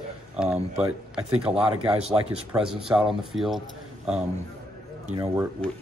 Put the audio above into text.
But I think a lot of guys like his presence out on the field. You know,